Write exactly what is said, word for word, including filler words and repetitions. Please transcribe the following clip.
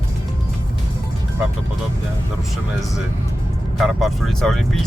Prawdopodobnie ruszymy z Karpacz ulica Olimpijska.